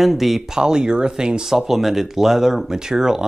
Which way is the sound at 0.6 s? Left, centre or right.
Centre.